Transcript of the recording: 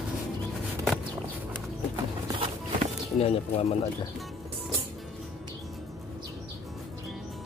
Ini hanya pengaman aja.